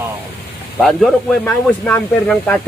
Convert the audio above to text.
Banjur kowe mau wis mampir nang.